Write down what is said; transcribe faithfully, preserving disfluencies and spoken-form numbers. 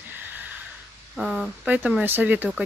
Поэтому я советую,